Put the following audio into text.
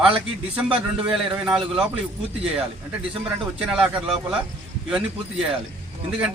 వాళ్ళకి డిసెంబర్ 2024 లోపల ఇవి పూర్తి చేయాలి. అంటే డిసెంబర్ అంటే వచ్చే నెలాఖరు లోపల ఇవన్నీ పూర్తి చేయాలి. ఎందుకంటే.